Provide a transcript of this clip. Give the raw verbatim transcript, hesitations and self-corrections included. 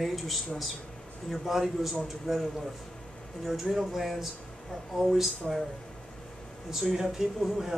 Major stressor, and your body goes on to red alert, and your adrenal glands are always firing. And so you have people who have